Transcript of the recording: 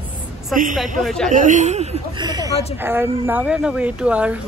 Subscribe to her channel. And now we're on our way to our